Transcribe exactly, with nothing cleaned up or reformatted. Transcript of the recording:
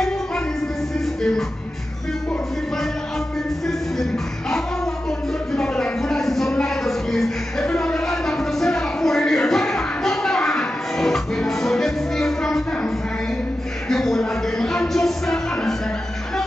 Woman is the system. We burn the fire and big system. All I want burn dirty Babylon. Could I see some lighters, please? If you don't get light up, you say that four in here. Turn them on, turn them on. Well, I saw them stay from long time. The whole of them and just an answer.